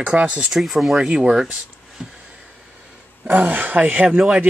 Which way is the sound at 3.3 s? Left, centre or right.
Right.